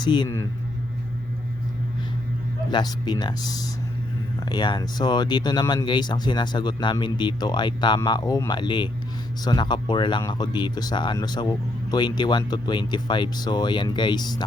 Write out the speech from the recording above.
Sin Las Pinas. Ayan. So, dito naman guys, ang sinasagot namin dito ay tama o mali. So, naka-4 lang ako dito sa 21 to 25. So, ayan guys.